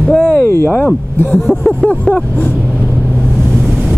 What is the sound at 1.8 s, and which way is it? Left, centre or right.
Vehicle, left.